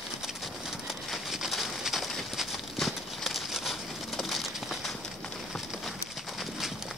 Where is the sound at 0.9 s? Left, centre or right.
Centre.